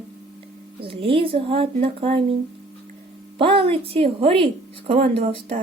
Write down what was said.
Зліз гад на камінь. "Палиці горі!" – скомандував.